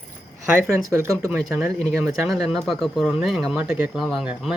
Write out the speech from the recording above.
Hi friends, welcome to my channel. இன்றைக்கி நம்ம சேனலில் என்ன பார்க்க போகிறோம்னு எங்கள் அம்மாட்ட கேட்கலாம் வாங்க. அம்மா.